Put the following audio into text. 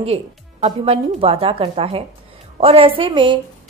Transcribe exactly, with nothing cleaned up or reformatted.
अभिमन्यु वादा करता है और ऐसे में।